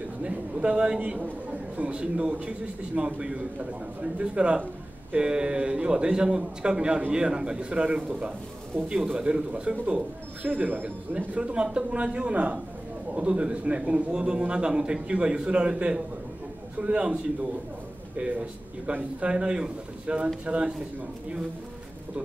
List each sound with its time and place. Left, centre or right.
0.2 s a man's voice: right
1.2 s a man's voice: right